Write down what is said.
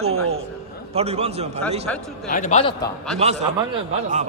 바로 리바운드 violation. 아니 근데 맞았다. 맞았어? 안 맞으면 맞았어.